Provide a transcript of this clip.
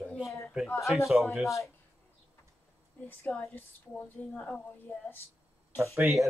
Yeah, Beat two soldiers. Like, this guy just spawns in like, oh yes. I beat.